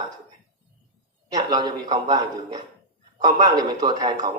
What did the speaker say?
ถูกไหม เนี่ยเรายังมีความว่างอยู่ไง ความว่างเนี่ยเป็นตัวแทนของ